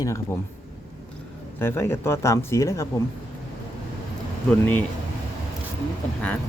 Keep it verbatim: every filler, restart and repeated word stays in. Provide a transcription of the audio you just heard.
นะครับผม สายไฟกับตัวตามสีเลยครับผม รุ่นนี้ มีปัญหา